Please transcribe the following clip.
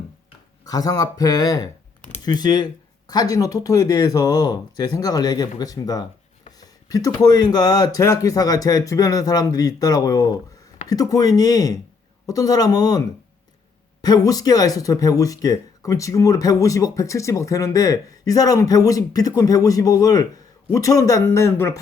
가상화폐, 주식, 카지노, 토토에 대해서 제 생각을 얘기해 보겠습니다. 비트코인과 제약회사가 제 주변에 사람들이 있더라고요. 비트코인이 어떤 사람은 150개가 있었어요. 150개. 그럼 지금으로 150억, 170억 되는데 이 사람은 비트코인 150억을 5천원도 안 되는 돈을.